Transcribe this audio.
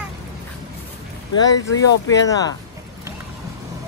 不要一直右边啊！